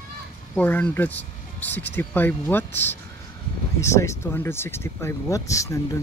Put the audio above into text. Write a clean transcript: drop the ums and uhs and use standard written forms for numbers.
465 watts. Isa is 265 watts. Nandun.